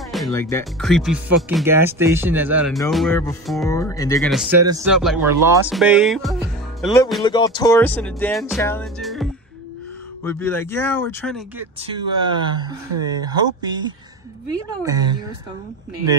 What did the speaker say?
And like that creepy fucking gas station that's out of nowhere before, and they're gonna set us up like we're lost, babe. And look, we look all tourists in the damn Challenger. We'd be like, yeah, we're trying to get to Hopi. We know where the nearest name.